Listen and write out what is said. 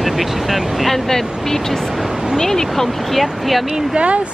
The beach is empty. And the beach is nearly completely empty. I mean, there's